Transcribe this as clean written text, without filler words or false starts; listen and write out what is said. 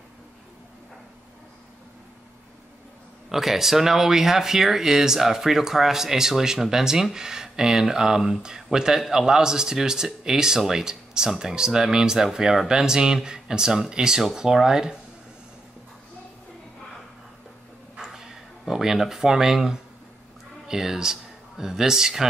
Okay, so now what we have here is Friedel-Crafts acylation of benzene, and what that allows us to do is to acylate something. So that means that if we have our benzene and some acyl chloride, what we end up forming is this kind